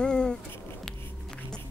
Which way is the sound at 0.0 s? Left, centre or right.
Left.